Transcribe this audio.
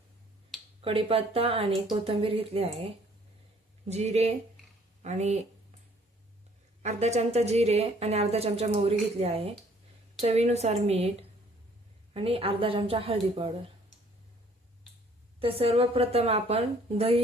कढीपत्ता आणि कोथिंबीर घेतली आहे. जिरे आणि अर्धा चमचा जिरे आणि अर्धा चमचा मोहरी घेतली आहे. चवीनुसार मीठ आणि अर्धा चमचा हळदी पावडर. तर सर्वप्रथम आपण दही.